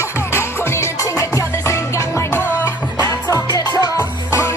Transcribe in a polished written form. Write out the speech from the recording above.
코니는 챙겨 껴들 생각 말고. I talk that talk.